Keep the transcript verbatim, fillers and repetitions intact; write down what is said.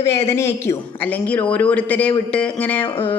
വേദനയൊക്കെയോ അല്ലെങ്കിൽ ഓരോരുത്തരെ വിട്ട് ഇങ്ങനെ.